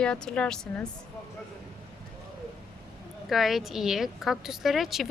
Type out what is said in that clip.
Hatırlarsınız. Gayet iyi. Kaktüslere çivi.